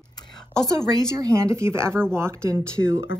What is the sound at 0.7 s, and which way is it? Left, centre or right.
Speech, centre.